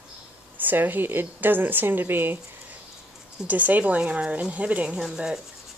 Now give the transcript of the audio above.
So it doesn't seem to be disabling him or inhibiting him, but.